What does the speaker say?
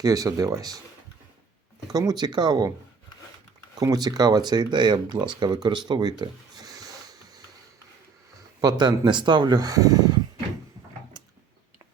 Такий ось девайс. Кому цікаво, кому цікава ця ідея, будь ласка, використовуйте. Патент не ставлю.